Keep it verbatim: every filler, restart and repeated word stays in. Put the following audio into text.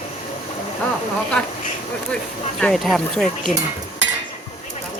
อ๋อขอก่อน ช่วยทำช่วยกิน